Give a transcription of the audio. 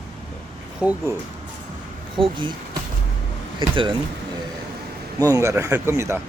포기 하여튼 뭔가를 할 겁니다.